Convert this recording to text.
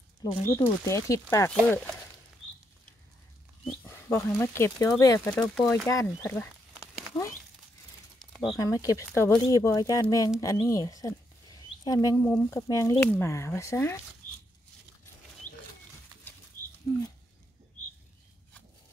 หลงฤดูแต่อาทิตย์ปากเวอร์ บอกให้มาเก็บยอแบพัดว่าบ่ย่านพัดว่า โอ้ย บอกให้มาเก็บสตรอเบอรี่บ่ย่านแมงอันนี้ซั่น ย่านแมงมุมกับแมงลิ้นหมาว่าซั่น